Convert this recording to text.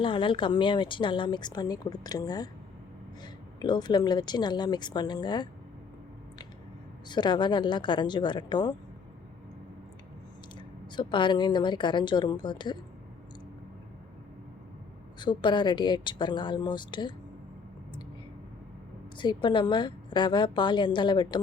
அனல் கம்மியாக வச்சு நல்லா மிக்ஸ் பண்ணி கொடுத்துருங்க. லோ ஃப்ளேமில் வச்சு நல்லா மிக்ஸ் பண்ணுங்கள். ஸோ ரவை நல்லா கரைஞ்சி வரட்டும். ஸோ பாருங்கள், இந்த மாதிரி கரைஞ்சி வரும்போது சூப்பராக ரெடி ஆகிடுச்சு பாருங்கள் ஆல்மோஸ்ட்டு. ஸோ இப்போ நம்ம ரவை பால் எந்த அளவு எடுத்தோமோ.